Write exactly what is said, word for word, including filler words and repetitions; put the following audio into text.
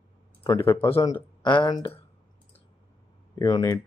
twenty-five percent, and you need